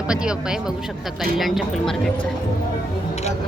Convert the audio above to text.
गणपती बाप्पा आहे, बघू शकता कल्याणच्या फुल मार्केटचा.